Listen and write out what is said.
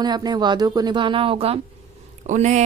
उन्हें अपने वादों को निभाना होगा। उन्हें।